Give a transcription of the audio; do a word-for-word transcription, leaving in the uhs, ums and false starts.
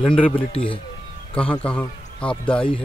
Vulnerability है, कहाँ कहाँ आपदा आई है।